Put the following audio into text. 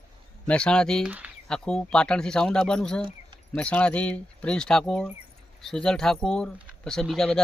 મહેસાણાથી આખું પાટણથી સાઉન્ડ આવવાનું છે. મહેસાણાથી પ્રિન્સ ઠાકોર, સુજલ ઠાકોર, પછી બીજા બધા.